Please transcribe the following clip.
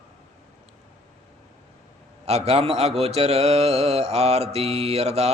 اگم اگوچر آرتی ارداس۔